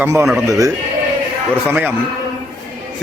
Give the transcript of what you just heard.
சம்பவம் நடந்தது. ஒரு சமயம்.